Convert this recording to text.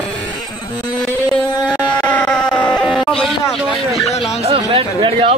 बैठ जाओ।